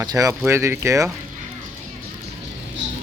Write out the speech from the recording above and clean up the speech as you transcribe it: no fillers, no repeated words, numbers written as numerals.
제가 보여드릴게요.